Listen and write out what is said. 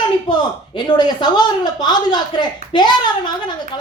நிற்போம். என்னுடைய சகோதரர்களை பாதுகாக்கிற பேரரணாக நாங்க.